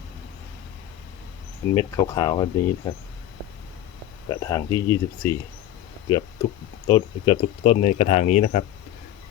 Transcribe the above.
เป็นเม็ดขาวๆแบบนี้นะครับ กระถางที่ 24 เกือบทุกต้นในกระถางนี้นะครับ